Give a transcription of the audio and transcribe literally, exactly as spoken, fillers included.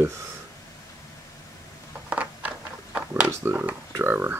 Where's the driver?